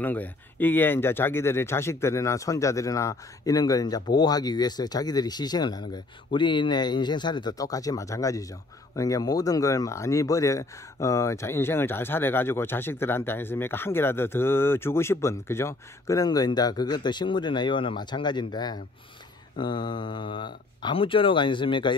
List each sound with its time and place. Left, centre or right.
0.0 s speech: centre